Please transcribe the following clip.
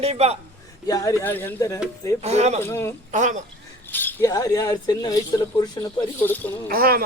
கண்டிப்பா. யார் யார் எந்த நேரத்துல எப்படி இருக்கணும், ஆமா. யார் யார் சின்ன வயசுல புருஷனை பறி கொடுக்கணும். ஆமா.